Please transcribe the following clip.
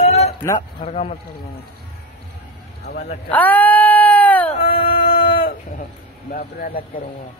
ना फड़का मत, फड़का मत। अब अलग कर। मैं अपने अलग करूंगा।